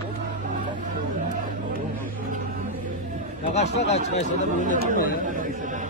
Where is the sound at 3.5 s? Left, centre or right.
Centre.